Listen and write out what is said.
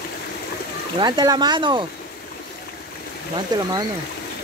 Levante la mano. Levante la mano.